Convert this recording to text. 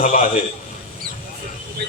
झाला आहे.